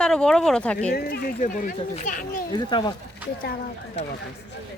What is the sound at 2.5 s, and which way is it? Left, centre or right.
Speech, centre.